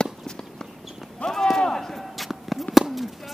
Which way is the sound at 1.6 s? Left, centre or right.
Centre.